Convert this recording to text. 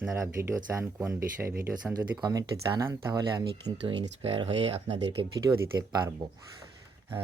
আপনারা ভিডিও চান, কোন বিষয়ে ভিডিও চান যদি কমেন্টে জানান, তাহলে আমি কিন্তু ইন্সপায়ার হয়ে আপনাদেরকে ভিডিও দিতে পারবো।